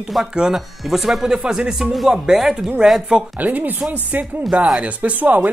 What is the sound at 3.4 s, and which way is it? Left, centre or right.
Speech, right.